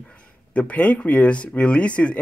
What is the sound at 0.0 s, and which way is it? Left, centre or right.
Speech, centre.